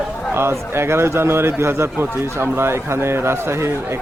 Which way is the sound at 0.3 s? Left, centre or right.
Right.